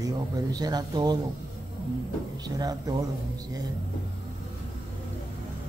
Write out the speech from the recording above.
Dios, pero eso era todo, eso era todo.